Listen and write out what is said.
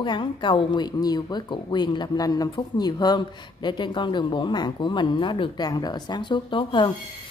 Gắng cầu nguyện nhiều với cụ quyền, làm lành làm phúc nhiều hơn để trên con đường bổn mạng của mình nó được tràn rỡ sáng suốt tốt hơn.